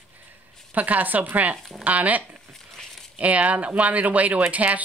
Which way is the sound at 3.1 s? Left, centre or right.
Right.